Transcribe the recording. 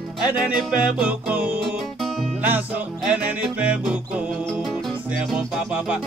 Ɛnɛ nipa boko, nanso ɛnɛ nipa boko, sɛ bɔ papapa.